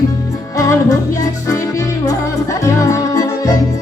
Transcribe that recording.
Olbub yaxshi bevafo.